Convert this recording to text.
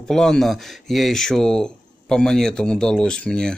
Плана я еще по монетам удалось мне.